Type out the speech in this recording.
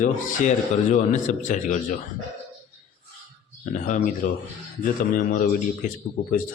Share કરજો અને subscribe કરજો. અને હા મિત્રો, જો તમે અમારો વિડીયો ફેસબુક ઉપર.